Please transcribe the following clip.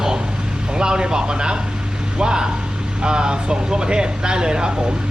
ของเราเนี่ยบอกก่อนนะ ว่า ส่งทั่วประเทศได้เลยนะครับผม